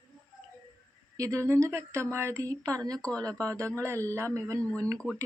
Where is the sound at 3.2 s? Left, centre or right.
Right.